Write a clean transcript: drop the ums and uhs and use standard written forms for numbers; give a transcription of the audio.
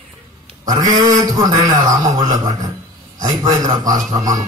పరిగెత్తుకుంటూ వెళ్ళి వాళ్ళ అమ్మ ఒళ్ళో పడ్డాడు. అయిపోయిందిరా పాస్టర్, మనం.